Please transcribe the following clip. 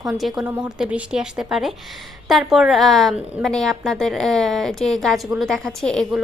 যে কোনো মুহূর্তে বৃষ্টি আসতে পারে। তারপর মানে আপনাদের যে গাছগুলো দেখাচ্ছে এগুলো।